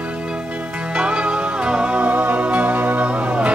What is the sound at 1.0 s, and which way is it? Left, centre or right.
Music, centre.